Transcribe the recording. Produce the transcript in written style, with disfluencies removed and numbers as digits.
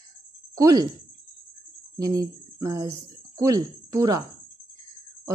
कुल यानी कुल पूरा।